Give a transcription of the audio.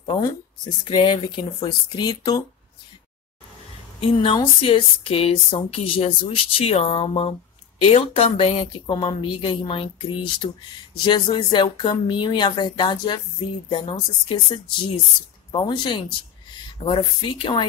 Bom, se inscreve quem não for inscrito. E não se esqueçam que Jesus te ama. Eu também aqui como amiga e irmã em Cristo. Jesus é o caminho e a verdade e a vida. Não se esqueça disso, tá bom, gente? Agora fiquem aí.